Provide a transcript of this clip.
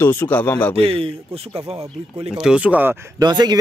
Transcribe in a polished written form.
Tosuka avant babrique. Kosuka avant babrique, koleka. Tosuka, donc ce qui.